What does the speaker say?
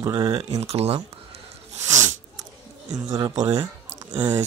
In করলাম। In করার পরে।